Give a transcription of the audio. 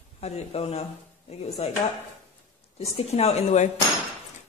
How did it go now? I think it was like that. Just sticking out in the way.